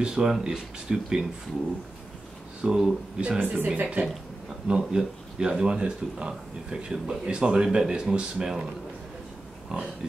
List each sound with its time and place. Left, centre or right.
0.0 s speech: centre
2.6 s speech: centre
3.2 s speech: right
4.6 s speech: centre
9.7 s speech: centre